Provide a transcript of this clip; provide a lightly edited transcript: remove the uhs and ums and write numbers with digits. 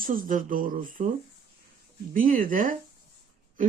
Sızdır doğrusu. Bir de.